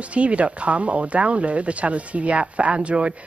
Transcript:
tv.com or download the Channels TV app for Android.